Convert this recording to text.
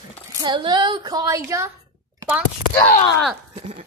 Hello, Kaija. Bonk.